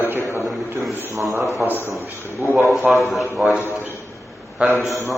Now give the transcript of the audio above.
Erkek kadın bütün Müslümanlara farz kılmıştır. Bu farzdır, vaciptir. Her Müslüman.